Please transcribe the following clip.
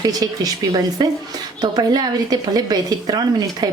છે ક્રિસ્પી બનશે. તો પહેલાં આવી રીતે ભલે 2થી 3 મિનિટ થાય.